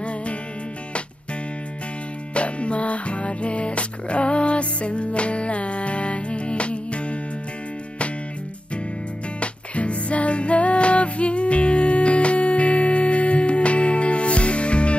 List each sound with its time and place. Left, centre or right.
0.0 s music: left
2.3 s music: left
9.4 s music: left